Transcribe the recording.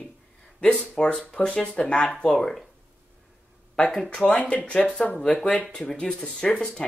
This force pushes the mat forward. By controlling the drips of liquid to reduce the surface tension,